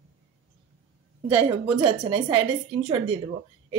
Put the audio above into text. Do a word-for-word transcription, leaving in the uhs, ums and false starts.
যাই হোক, বোঝা যাচ্ছে না, এই সাইডে স্ক্রিনশট দিয়ে দেবো।